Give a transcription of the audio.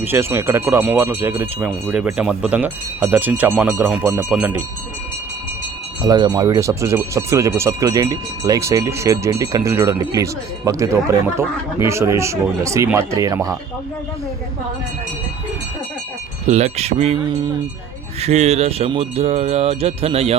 విశేషం ఎక్కడెక్కడ అమ్మవారిని సేకరించి మేము వీడియో పెట్టాము అద్భుతంగా. అది దర్శించి అమ్మ అనుగ్రహం పొందండి. అలాగే మా వీడియో సబ్స్క్రైబ్ చేయండి, లైక్ చేయండి, షేర్ చేయండి, కంటిన్యూ చూడండి ప్లీజ్. భక్తితో ప్రేమతో మీ సురేష్ గోవింద. శ్రీ మాత్రే నమః. లక్ష్మీం క్షీరసముద్రరాజతనయ.